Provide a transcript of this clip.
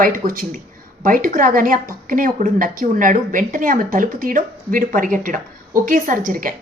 బయటకు వచ్చింది. బయటకు రాగానే ఆ పక్కనే ఒకడు నక్కి ఉన్నాడు. వెంటనే ఆమె తలుపు తీయడం, వీడు పరిగెట్టడం ఒకేసారి జరిగాయి.